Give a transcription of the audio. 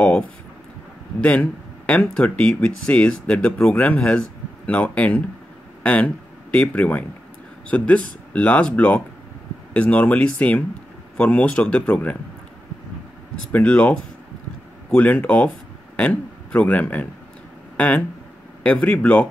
Off, then M30, which says that the program has now end, and tape rewind. So this last block is normally same for most of the program. Spindle off, coolant off, and program end. And every block